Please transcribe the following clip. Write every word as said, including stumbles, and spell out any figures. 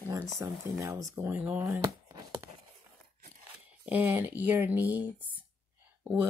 on something that was going on. And your needs will.